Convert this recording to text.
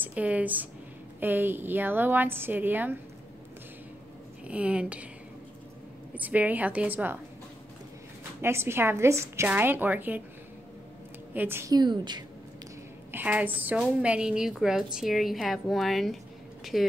This is a yellow Oncidium, and it's very healthy as well. Next we have this giant orchid. It's huge. It has so many new growths here. You have 1, 2,